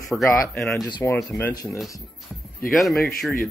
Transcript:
Forgot, and I just wanted to mention this. You got to make sure you